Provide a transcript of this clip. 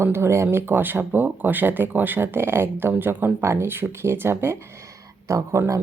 ধরে আমি কষাবো। কষাতে কষাতে একদম যখন পানি শুকিয়ে যাবে তখন আমি।